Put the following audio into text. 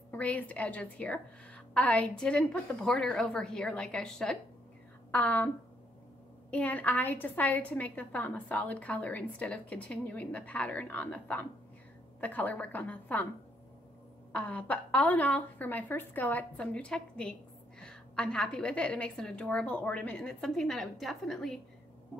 Raised edges here. I didn't put the border over here like I should. And I decided to make the thumb a solid color instead of continuing the pattern on the thumb, the color work on the thumb. But all in all, for my first go at some new techniques, I'm happy with it. It makes an adorable ornament, and it's something that I would definitely